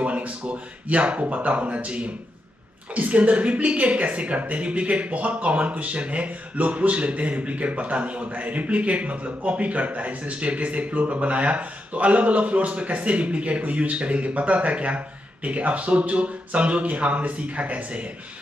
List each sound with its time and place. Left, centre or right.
0.0 s speech: right